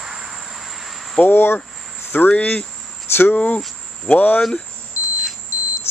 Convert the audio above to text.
4, 3, 2, 1.